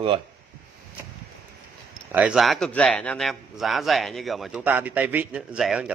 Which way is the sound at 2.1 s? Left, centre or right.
Centre.